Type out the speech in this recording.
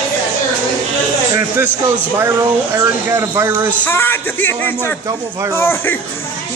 And if this goes viral, I already got a virus. So I'm like double viral.